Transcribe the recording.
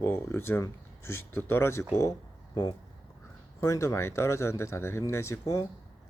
뭐 요즘 주식도 떨어지고 뭐 코인도 많이 떨어졌는데 다들 힘내시고.